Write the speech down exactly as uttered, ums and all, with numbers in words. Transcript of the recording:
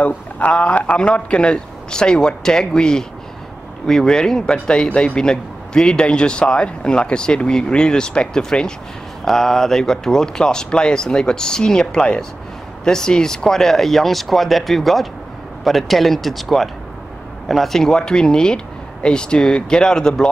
Uh, I'm not going to say what tag we, we're wearing, but they, they've been a very dangerous side. And like I said, we really respect the French. Uh, they've got world-class players and they've got senior players. This is quite a, a young squad that we've got, but a talented squad. And I think what we need is to get out of the block.